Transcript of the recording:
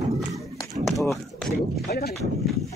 Oh.